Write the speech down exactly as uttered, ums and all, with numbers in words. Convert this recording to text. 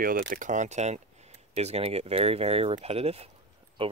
Feel that the content is gonna get very, very repetitive over.